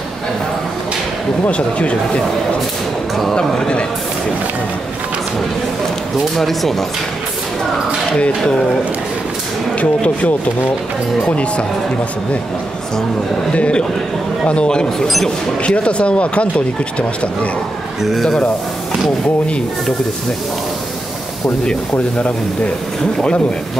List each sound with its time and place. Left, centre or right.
1.5 s speech: left
6.3 s speech: centre
9.8 s speech: left
13.6 s speech: left
18.0 s speech: centre